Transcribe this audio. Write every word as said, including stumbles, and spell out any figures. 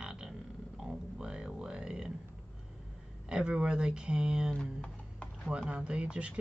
And all the way away and everywhere they can and whatnot. They just get.